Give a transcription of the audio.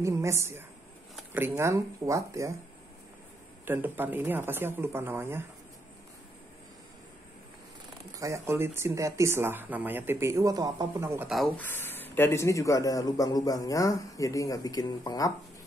Ini mesh ya, ringan, kuat ya. Dan depan ini apa sih, aku lupa namanya. Kayak kulit sintetis lah namanya, TPU atau apapun aku nggak tahu. Dan di sini juga ada lubang-lubangnya, jadi nggak bikin pengap.